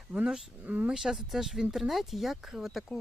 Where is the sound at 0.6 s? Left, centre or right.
Right.